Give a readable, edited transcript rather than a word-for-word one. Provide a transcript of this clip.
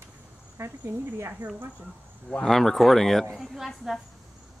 Patrick, you need to be out here watching. Wow. I'm recording it. Take your glasses off.